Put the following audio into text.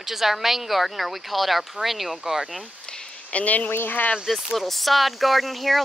Which is our main garden, or we call it our perennial garden. And then we have this little side garden here.